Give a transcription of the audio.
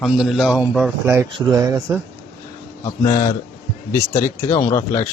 আলহামদুলিল্লাহ, ওমরার ফ্লাইট শুরু হয়ে গেছে। আপনার 20 তারিখ থেকে ওমরার ফ্লাইট।